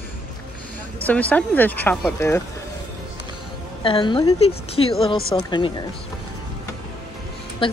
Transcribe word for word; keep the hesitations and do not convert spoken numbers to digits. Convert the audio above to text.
So we stopped at this chocolate booth, and look at these cute little silicone ears. Look.